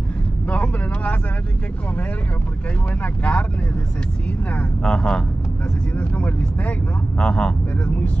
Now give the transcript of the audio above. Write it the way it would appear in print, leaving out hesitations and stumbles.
No, hombre, no vas a saber ni qué comer, porque hay buena carne de cecina. Ajá. La cecina es como el bistec, ¿no? Ajá. Pero es muy